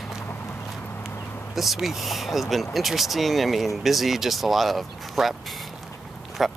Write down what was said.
This week has been interesting. I mean, busy, just a lot of prep, prep,